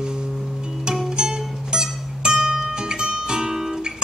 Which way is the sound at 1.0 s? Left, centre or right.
Centre.